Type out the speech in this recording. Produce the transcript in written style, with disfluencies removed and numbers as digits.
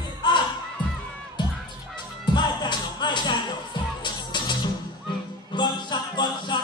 Ah! My time now, my time now. Gunshot, gunshot.